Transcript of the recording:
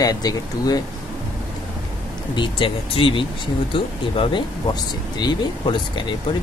এর জায়গায় 2a, বির জায়গায় 3b, সেহেতু এভাবে বসছে 3b whole square, এরপরে।